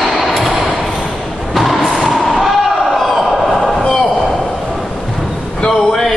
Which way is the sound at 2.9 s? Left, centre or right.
Centre.